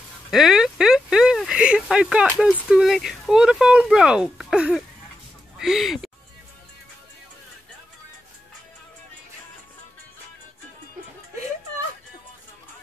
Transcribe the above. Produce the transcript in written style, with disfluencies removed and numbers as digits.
I caught those too late. Oh, the phone broke.